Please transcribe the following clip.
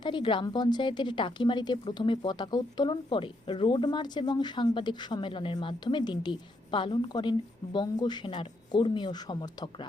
গ্রাম পঞ্চায়েতের টাকিমারিতে প্রথমে পতাকা উত্তোলন, পরে রোড মার্চ এবং সাংবাদিক সম্মেলনের মাধ্যমে দিনটি পালন করেন বঙ্গসেনার কর্মী ও সমর্থকরা।